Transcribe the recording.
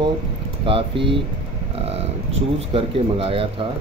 काफ़ी चूज़ करके मंगाया था।